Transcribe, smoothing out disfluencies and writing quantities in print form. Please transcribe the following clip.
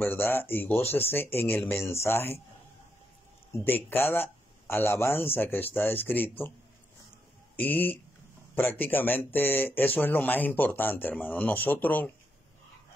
¿Verdad? Y gócese en el mensaje de cada alabanza que está escrito. Y prácticamente eso es lo más importante, hermano. Nosotros